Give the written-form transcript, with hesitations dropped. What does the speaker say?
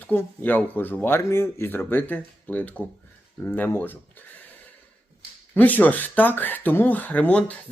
Я ухожу в армію і зробити плитку не можу. Ну що ж, так, тому ремонт.